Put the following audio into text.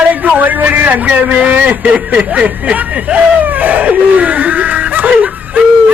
நாளைக்கு ஓய்வெடு தங்கமே.